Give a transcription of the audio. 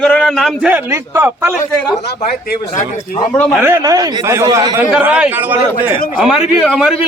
નામ છે, લિસ્ટ તો આપતા લઈ જાય. અરે નહીં શંકરભાઈ, અમારી બી.